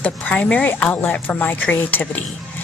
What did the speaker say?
The primary outlet for my creativity.